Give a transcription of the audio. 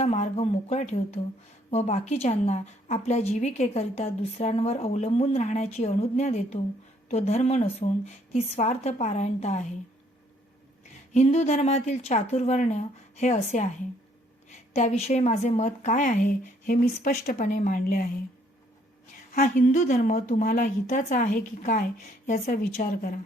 मार्ग मोकळा ठेवतो व बाकीच्यांना आपल्या जीविकेकरिता दुसऱ्यांवर अवलंबून राहण्याची अनुज्ञा देतो, तो धर्म नसून ती स्वार्थपरायणता आहे. हिंदू धर्मातील चातुर्वर्ण्य हे असे आहे. त्याविषयी माझे मत काय आहे हे मी स्पष्टपणे मांडले आहे. हा हिंदू धर्म तुम्हाला हिताचा आहे की काय याचा विचार करा.